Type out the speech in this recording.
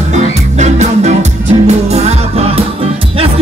Non, non, non, tu m'auras pas. Est-ce